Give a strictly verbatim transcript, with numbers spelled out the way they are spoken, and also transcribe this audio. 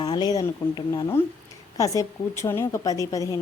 రాలేదనుకుంటున్నాను. కాసేపు కూర్చొని ఒక పది పదిహేను.